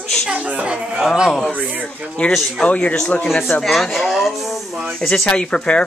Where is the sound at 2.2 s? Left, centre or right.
Left.